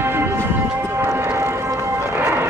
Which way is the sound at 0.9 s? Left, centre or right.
Right.